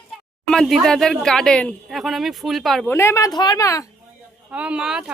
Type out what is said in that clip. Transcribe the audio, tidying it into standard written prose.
আমার দিদাদের গার্ডেন, এখন আমি ফুল পারবো। নে মা ধর মা, আমার মা।